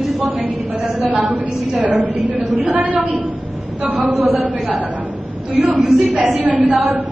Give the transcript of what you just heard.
बहुत महंगी थी, 50,000 लाख रुपए की स्विच है, हर बिल्डिंग पे मैं थोड़ी लगाने जाऊंगी। तब हब 2000 रुपए का आता था। तो using passive and with our